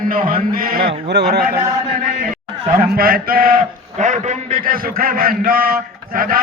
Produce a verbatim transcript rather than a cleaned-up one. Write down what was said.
ಹೊಂದಿ ಊರ ಊರ. ಸಂಪತ್ತು, ಕೌಟುಂಬಿಕ ಸುಖವನ್ನು ಸದಾ.